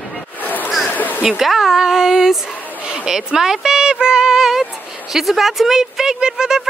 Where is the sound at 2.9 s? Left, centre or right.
Centre.